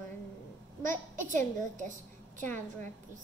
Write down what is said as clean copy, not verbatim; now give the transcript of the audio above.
But it shouldn't be like this. It should have red piece.